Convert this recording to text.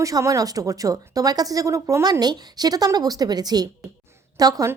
সময় নষ্ট করছো, তোমার কাছে যে কোনো প্রমাণ নেই সেটা তো আমরা বুঝতে পেরেছি। তখন।